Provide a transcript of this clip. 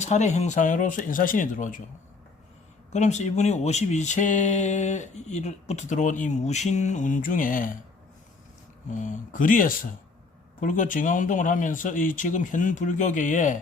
사례 형상으로서 인사신이 들어오죠. 그러면서 이분이 52세부터 들어온 이 무신운 중에 거리에서 불교 정화운동을 하면서 이 지금 현 불교계에